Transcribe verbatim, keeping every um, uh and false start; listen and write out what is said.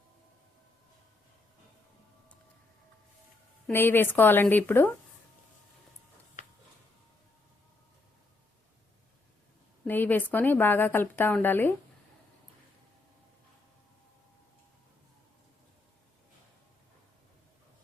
నెయ్యి వేసుకోవాలండి. ఇప్పుడు నెయ్యి వేసుకొని బాగా కలుపుతూ ఉండాలి.